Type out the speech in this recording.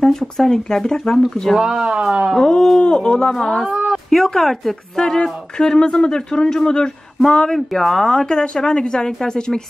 Çok güzel renkler. Bir dakika ben bakacağım. Wow. Oo, olamaz. Yok artık. Sarı, kırmızı mıdır, turuncu mudur, mavi mi? Ya arkadaşlar ben de güzel renkler seçmek